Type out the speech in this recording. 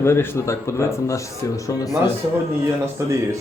Вирішили так, подивитися на наші сили. Що у нас У нас є? сьогодні є на столі.